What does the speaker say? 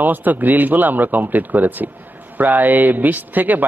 সমস্ত গ্রিলগুলো আমরা কমপ্লিট করেছি। প্রায় 20 থেকে